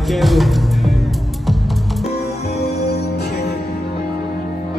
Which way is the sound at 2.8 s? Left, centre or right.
Left.